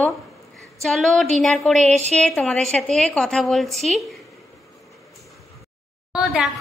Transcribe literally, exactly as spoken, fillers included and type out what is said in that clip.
চলো ডিনার করে এসে তোমাদের সাথে কথা বলছি। ও দেখো।